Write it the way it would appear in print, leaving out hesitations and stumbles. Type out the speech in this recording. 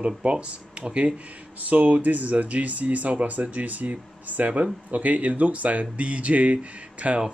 The box. Okay, so this is a GC Sound Blaster GC7. Okay, it looks like a DJ kind of.